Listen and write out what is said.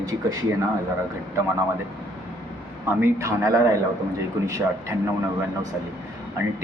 कशी आहे ना जरा घट्ट मनामध्ये. आम्ही ठाण्याला राहायला होतो, म्हणजे 1998-99 साली आणि.